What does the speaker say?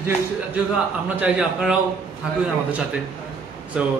যেহেতু আমরা চাই যে আপনারাও থাকুন আমাদের সাথে, সো।